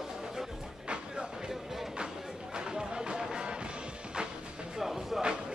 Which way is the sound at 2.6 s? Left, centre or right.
Centre.